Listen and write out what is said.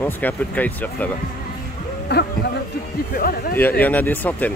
Je pense qu'il y a un peu de kitesurf là-bas. Un tout petit peu. Oh, la vache. Il y en a des centaines.